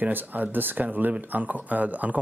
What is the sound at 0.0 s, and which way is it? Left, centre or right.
Speech, right.